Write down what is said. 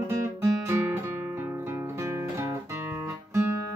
(no speech)